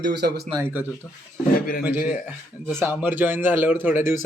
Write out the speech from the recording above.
दिवसापासून ऐकत होतो. म्हणजे जसं अमर जॉईन झाल्यावर थोड्या दिवसात.